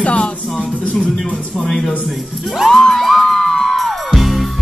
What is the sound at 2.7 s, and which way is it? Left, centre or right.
Music, centre.